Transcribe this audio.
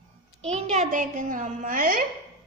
ഇതിന്റെ അകത്തേക്ക് നമ്മൾ